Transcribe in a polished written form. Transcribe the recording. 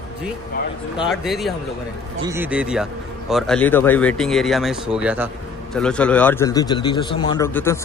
जी card दे दिया हम लोगों ने, जी जी दे दिया। और अली तो भाई वेटिंग एरिया में सो गया था। चलो चलो यार जल्दी जल्दी से सामान रख देते हैं।